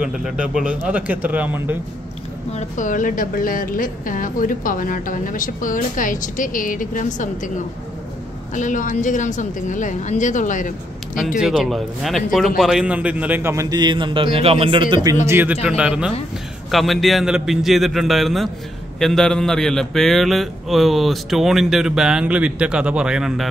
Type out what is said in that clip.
കണ്ടില്ല ഡബിള്, അതൊക്കെ എത്ര ഗ്രാമുണ്ട്? നമ്മുടെ പേള് ഡബിൾ ലെയറിൽ ഒരു പവനാട്ടോ തന്നെ. പക്ഷെ പേള് കഴിച്ചിട്ട് 7 ഗ്രാം സംതിങ്ങോ അല്ലല്ലോ, 5 ഗ്രാം സംതിങ് അല്ലേ? 5900. 5900. ഞാൻ എപ്പോഴും പറയുന്നുണ്ട്, ഇന്നലെയും കമന്റ് ചെയ്യുന്നുണ്ടായിരുന്നു, ഞാൻ കമന്റ് എടുത്ത് പിൻ ചെയ്തിട്ടുണ്ടായിരുന്നു. കമന്റ് ചെയ്യാൻ ഇന്നലെ പിൻ ചെയ്തിട്ടുണ്ടായിരുന്നു. എന്തായിരുന്നെന്ന് അറിയില്ല, പേള് സ്റ്റോണിന്റെ ഒരു ബാങ്കിൾ വിറ്റ കഥ പറയാനുണ്ടായിരുന്നു.